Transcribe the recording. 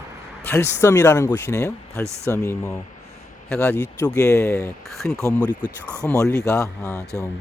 달섬이라는 곳이네요. 달섬이 뭐 해가지고 이쪽에 큰 건물 있고 저 멀리가 좀.